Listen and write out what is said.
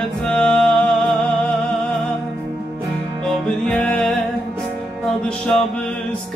זיין. אבער יעצט אז די שבת.